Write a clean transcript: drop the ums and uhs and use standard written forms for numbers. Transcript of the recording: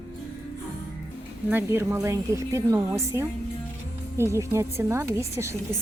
Набір маленьких підносів. І їхня ціна 260.